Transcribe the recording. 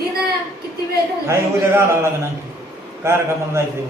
ना किती वेळ झाला? हाय, उद्या घालावं लागणार आणखी, कार्यक्रमाला जायचं.